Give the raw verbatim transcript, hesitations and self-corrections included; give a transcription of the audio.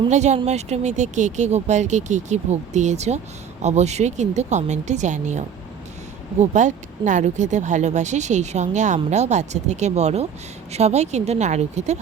তোমরা জন্মাষ্টমীতে কে কে গোপালকে কী কী ভোগ দিয়েছো অবশ্যই কিন্তু কমেন্টে জানিও। গোপাল নাড়ু খেতে ভালোবাসে, সেই সঙ্গে আমরাও বাচ্চা থেকে বড় সবাই কিন্তু নাড়ু খেতে।